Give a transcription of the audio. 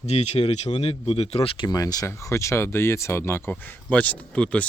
Діючої речовини буде трошки менше, хоча дається однаково. Бачите, тут ось.